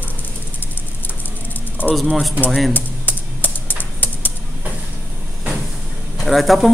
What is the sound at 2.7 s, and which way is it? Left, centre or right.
Computer keyboard, left.